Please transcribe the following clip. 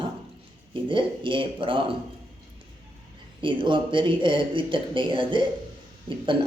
இது ஏப்ரான். இது பெரிய வித்தை கிடையாது. இப்போ.